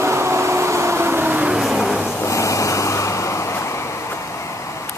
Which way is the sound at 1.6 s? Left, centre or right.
Centre.